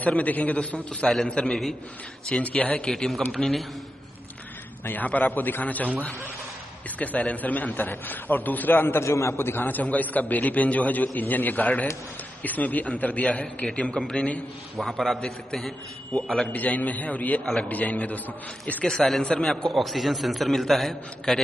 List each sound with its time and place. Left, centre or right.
0.0 s a man's voice: left
2.9 s a man's voice: centre
3.2 s a man's voice: left
4.8 s a man's voice: left
7.0 s a man's voice: left
8.7 s a man's voice: left
9.8 s a man's voice: left
13.9 s a man's voice: centre
14.8 s a man's voice: centre
16.2 s a man's voice: centre
16.5 s a man's voice: left
18.9 s a man's voice: centre
19.7 s a man's voice: centre